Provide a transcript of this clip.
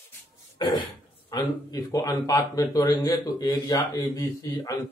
इसको अनुपात में तोड़ेंगे तो एरिया ABC।